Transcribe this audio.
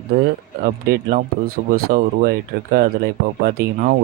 வந்து அப்டேட்லாம் புதுசு புதுசாக உருவாகிட்டுருக்கு. அதில் இப்போ பார்த்தீங்கன்னா.